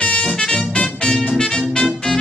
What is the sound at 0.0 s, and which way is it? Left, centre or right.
Music, left.